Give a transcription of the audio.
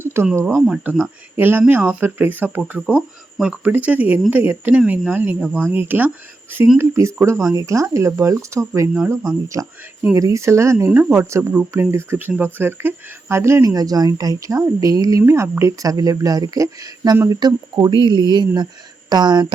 90 ரூபா மட்டும்தான். எல்லாமே ஆஃபர் ப்ரைஸாக போட்டிருக்கோம். உங்களுக்கு பிடிச்சது எத்தனை வேணுனாலும் நீங்கள் வாங்கிக்கலாம். சிங்கிள் பீஸ் கூட வாங்கிக்கலாம், இல்லை பல்க் ஸ்டாக் வேணுனாலும் வாங்கிக்கலாம். நீங்கள் ரீசெல்லராக இருந்தீங்கன்னா WhatsApp group link description பாக்ஸில் இருக்குது, அதில் நீங்கள் ஜாயின்ட் ஆகிக்கலாம். டெய்லியுமே அப்டேட்ஸ் அவைலபிளாக இருக்குது. நம்மக்கிட்ட கொடியிலேயே இந்த.